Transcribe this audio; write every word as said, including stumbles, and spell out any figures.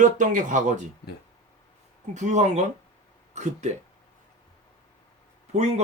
보였던 게 과거지. 네. 그럼 부유한 건 그때. 보인.